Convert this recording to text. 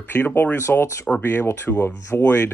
Repeatable results or be able to avoid.